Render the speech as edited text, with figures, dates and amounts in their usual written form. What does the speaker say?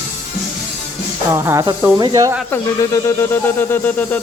อ๋อหาศัตรูไม่เจออ่ะตึงตึงตึงตึงตึงตึงตึงตึงตึงตึงตึง